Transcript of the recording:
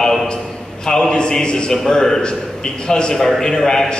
How diseases emerge because of our interaction.